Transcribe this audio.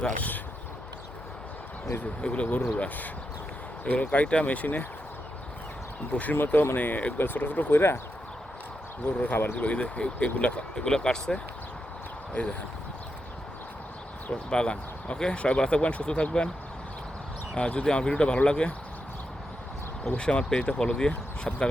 ঘাস, এই যে এগুলো গরুর ঘাস, এগুলো কাইটা মেশিনে বসির মতো মানে একবার ছোটো ছোটো কইরা গরুর খাবার দিবে। এই যে এগুলা কাটছে, এই দেখেন বাগান। ওকে, সবাই ভালো থাকবেন, সুস্থ থাকবেন। যদি আমার ভিডিওটা ভালো লাগে অবশ্যই আমার পেজটা ফলো দিয়ে সাথে থাকবেন।